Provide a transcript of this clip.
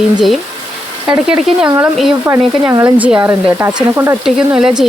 ചെയ്യും. ഇടയ്ക്കിടയ്ക്ക് ഞങ്ങളും ഈ പണിയൊക്കെ ഞങ്ങളും ചെയ്യാറുണ്ട് കേട്ടോ. അച്ഛനെ കൊണ്ട് ഒറ്റയ്ക്കൊന്നുമില്ല.